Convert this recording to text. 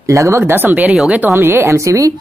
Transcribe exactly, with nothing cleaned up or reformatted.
लगभग दस एम्पेयर ही हो गए। तो हम ये एमसीबी।